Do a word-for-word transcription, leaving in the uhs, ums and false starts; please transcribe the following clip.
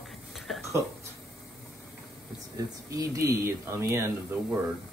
Cooked. It's, it's E D on the end of the word.